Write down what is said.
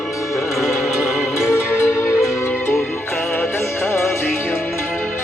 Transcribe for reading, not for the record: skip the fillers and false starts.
ஒரு காதல் காவியம்.